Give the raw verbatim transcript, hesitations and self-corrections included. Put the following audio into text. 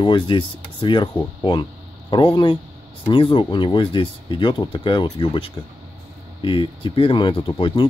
Его здесь сверху он ровный, снизу у него здесь идет вот такая вот юбочка. И теперь мы этот уплотнитель